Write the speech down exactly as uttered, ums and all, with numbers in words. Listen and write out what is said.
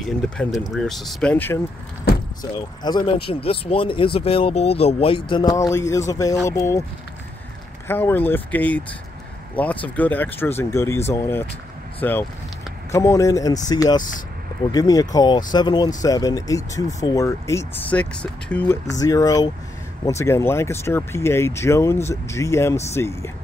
Independent rear suspension. So, as I mentioned, this one is available. The white Denali is available. Power lift gate. Lots of good extras and goodies on it. So, come on in and see us, or give me a call, seven one seven, eight two four, eight six two zero. Once again, Lancaster, P A, Jones G M C.